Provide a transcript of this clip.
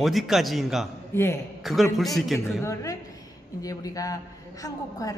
어디까지인가? 예. 그걸 볼 수 있겠네요. 그거를 이제 우리가 한국화를.